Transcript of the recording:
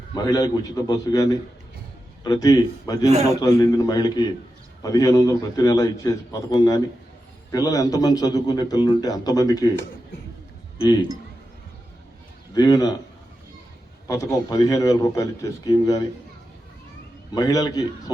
మహిళలకు ఉచిత బస్సు కానీ, ప్రతి 18 సంవత్సరాలు నిండిన మహిళకి 1500 ప్రతి నెల ఇచ్చే పథకం కానీ, పిల్లలు ఎంతమంది చదువుకునే పిల్లలు ఉంటే అంతమందికి ఈ దీవెన పథకం 15,000 రూపాయలు ఇచ్చే స్కీమ్ కానీ, మహిళలకి.